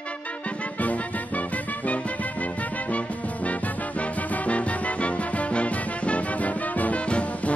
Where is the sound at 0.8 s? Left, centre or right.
Left.